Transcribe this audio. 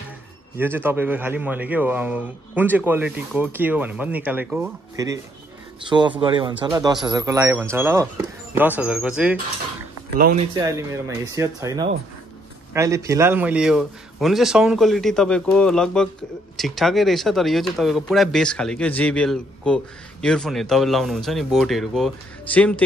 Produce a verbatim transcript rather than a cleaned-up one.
यो चाहिँ तपाईँको खालि मैले के हो, कुन चाहिँ क्वालिटीको के हो भनेर मात्रै निकालेको हो। फेरि सो अफ गऱ्यो भन्छ होला, दस हजारको लाग्यो भन्छ होला हो। दस हजारको चाहिँ लाउने चाहिँ अहिले मेरोमा हैसियत छैन हो। अहिले फिलहाल मैले यो हुनु चाहिँ साउन्ड क्वालिटी तपाईँको लगभग ठिकठाकै रहेछ, तर यो चाहिँ तपाईँको पुरा बेस खाले क्या, जेबिएलको इयरफोनहरू तपाईँ लाउनुहुन्छ नि बोटहरूको सेम।